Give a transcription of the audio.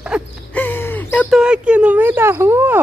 Eu tô aqui no meio da rua.